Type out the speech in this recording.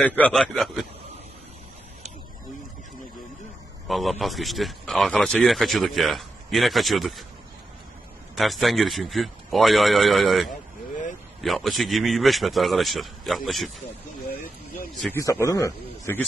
Eyvallah abi. Oyun kuşuna döndü. Vallahi pas geçti. Arkadaşlar yine kaçırdık ya. Yine kaçırdık. Tersten geri çünkü. Ay ay ay ay ay. Evet. Yaklaşık 20-25 metre arkadaşlar. Yaklaşık. Gayet güzel. 8 takla değil mi? 8.